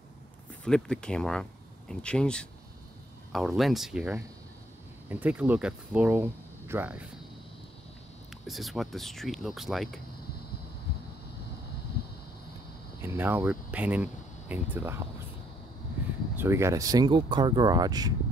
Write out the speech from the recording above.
Flip the camera and change our lens here and take a look at Floral Drive. This is what the street looks like. And now we're panning into the house. So we got a single car garage.